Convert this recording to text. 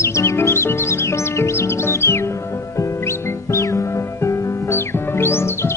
(no speech)